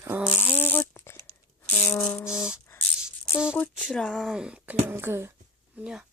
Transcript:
홍고추랑 그냥 그 뭐냐.